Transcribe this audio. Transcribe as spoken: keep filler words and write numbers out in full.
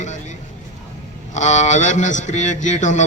ఆ awareness create చేయడంలో.